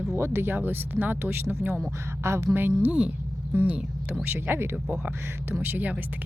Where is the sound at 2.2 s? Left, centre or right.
Right.